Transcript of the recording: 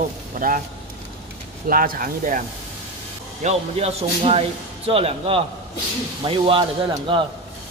把它拉长一点，然后我们就要松开这两个没挖的这两个。